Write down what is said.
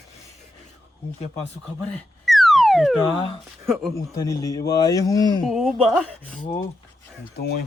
હું કે પાછું ખબર હે બેટા, હું તને લેવા આવ્યો હું. ઓ બા. ઓ, હું તો અહીં.